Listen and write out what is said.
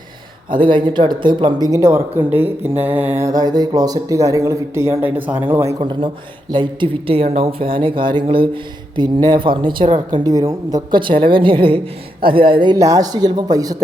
അത് കഴിഞ്ഞിട്ട് അടുത്ത് പ്ലംബിങ്ങിന്റെ വർക്കുണ്ട്. പിന്നെ അതായത് ക്ലോസറ്റ് കാര്യങ്ങൾ ഫിറ്റ് ചെയ്യാണ്ട് അതിന്റെ സാധനങ്ങൾ വാങ്ങിക്കൊണ്ടുവരണം, ലൈറ്റ് ഫിറ്റ് ചെയ്യാണ്ടാവും, ഫാന് കാര്യങ്ങൾ, പിന്നെ ഫർണിച്ചർ ഇറക്കേണ്ടി വരും. ഇതൊക്കെ ചിലവ് തന്നെയാണ്. അതായത് ലാസ്റ്റ് ചിലപ്പോൾ പൈസ.